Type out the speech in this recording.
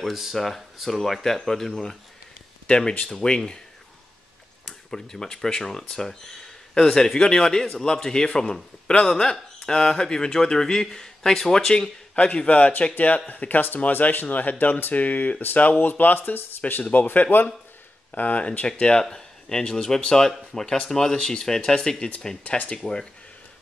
Was sort of like that, but I didn't want to damage the wing, putting too much pressure on it. So, as I said, if you've got any ideas, I'd love to hear from them. But other than that, I hope you've enjoyed the review. Thanks for watching. Hope you've checked out the customization that I had done to the Star Wars blasters, especially the Boba Fett one, and checked out Angela's website, my customizer. She's fantastic, did fantastic work.